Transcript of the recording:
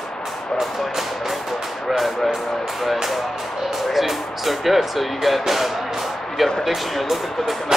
But I was going up to Marine Corps. Right. So good. So you got a prediction. You're looking for the